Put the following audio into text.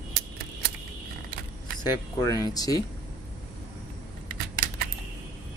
Save করে নিচ্ছি।